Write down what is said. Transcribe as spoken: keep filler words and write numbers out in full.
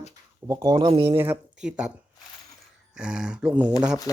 อุปกรณ์ก็มีนี่ครับที่ตัด อ่าลูกหนูนะครับ